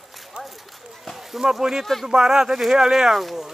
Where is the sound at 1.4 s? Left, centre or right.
Centre.